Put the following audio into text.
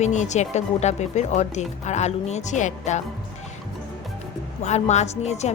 নিয়েছি একটা গোটা পেঁপের অর্ধেক, আর আলু নিয়েছি একটা, আর মাছ নিয়েছি।